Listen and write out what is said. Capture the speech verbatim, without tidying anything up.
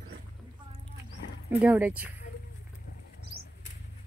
घेवड्याची.